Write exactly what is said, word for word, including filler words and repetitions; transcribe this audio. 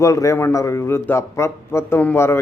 ರೇವಣ್ಣರ ವಿರುದ್ಧ ಪ್ರಪ್ರಥಮ.